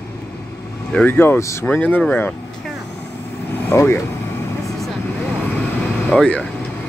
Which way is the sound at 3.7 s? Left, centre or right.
Left.